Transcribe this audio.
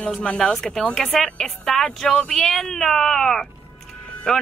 Los mandados que tengo que hacer. ¡Está lloviendo! Pero bueno,